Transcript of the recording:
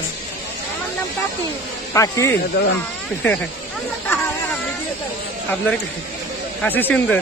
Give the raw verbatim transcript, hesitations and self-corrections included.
আমার নাম পাখি। পাখি, আপনার হাসি সুন্দর।